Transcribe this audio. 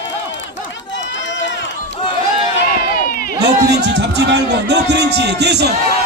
No clinch 잡지 말고 no clinch 계속.